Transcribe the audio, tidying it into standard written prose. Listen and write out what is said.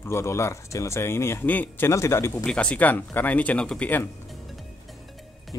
Dolar channel saya ini ya. Ini channel tidak dipublikasikan karena ini channel VPN.